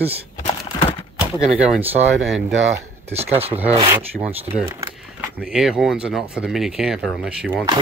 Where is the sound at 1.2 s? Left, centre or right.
Centre.